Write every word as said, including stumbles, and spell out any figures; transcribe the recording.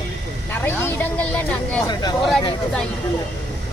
நிறைய இடங்கள்ல நாங்க போராடிட்டு தான் இருக்கோம்.